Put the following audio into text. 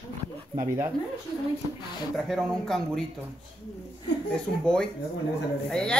Navidad. Me trajeron un cangurito. Es un boy.